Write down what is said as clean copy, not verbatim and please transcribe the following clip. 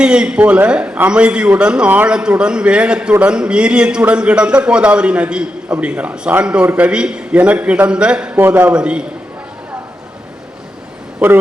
போல அமைதியுடன், ஆழத்துடன், வேகத்துடன், வீரியத்துடன் கிடந்த கோதாவரி நதி அப்படிங்கிறான். சான்றோர் கவி என கிடந்த கோதாவரி. ஒரு